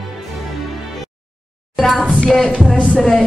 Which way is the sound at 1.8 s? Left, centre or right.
Centre.